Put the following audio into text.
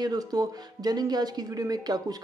दोस्तों जानेंगे आज की वीडियो में क्या कुछ।